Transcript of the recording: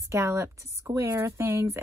Scalloped square things.